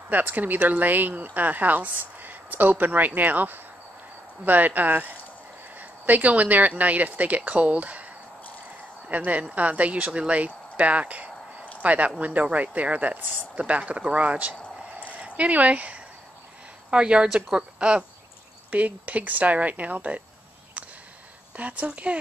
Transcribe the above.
That's going to be their laying house. It's open right now, but they go in there at night if they get cold, and then they usually lay back by that window right there. That's the back of the garage. Anyway, our yard's a big pigsty right now, but that's okay.